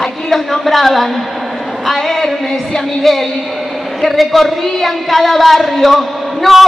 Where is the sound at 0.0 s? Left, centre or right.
Centre.